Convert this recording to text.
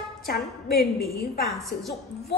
Chắn, bền bỉ và sử dụng vô.